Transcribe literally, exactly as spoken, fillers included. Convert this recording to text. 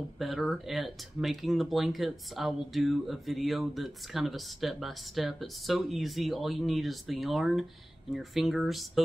Better at making the blankets, I will do a video that's kind of a step-by-step. It's so easy. All you need is the yarn and your fingers.